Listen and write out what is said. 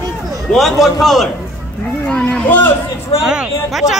One, what color? Close, it's red and black.